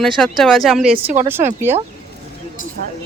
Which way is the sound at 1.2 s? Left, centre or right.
Right.